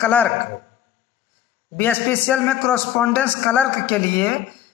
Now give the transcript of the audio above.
Clerk, BSPCL में correspondence clerk के लिए।